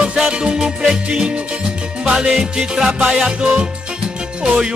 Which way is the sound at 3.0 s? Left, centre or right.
Right.